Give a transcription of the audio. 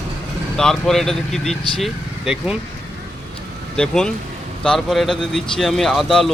তারপর এটাতে কি দিচ্ছি দেখুন, দেখুন তারপর এটাতে দিচ্ছি আমি আদা।